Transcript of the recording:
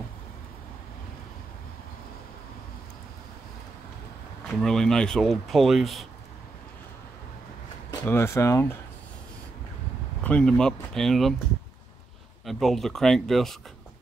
Some really nice old pulleys that I found. Cleaned them up, painted them. I built the crank disc.